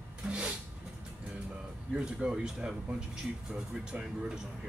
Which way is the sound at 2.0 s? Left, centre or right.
Centre.